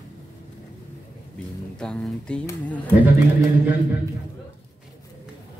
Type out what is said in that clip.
Bintang Timur. Pertandingan dilanjutkan.